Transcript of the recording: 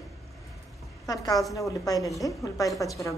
దానికి కావాల్సిన ఉల్లిపాయలు అండి. ఉల్లిపాయలు, పచ్చిమిరపకాయలు.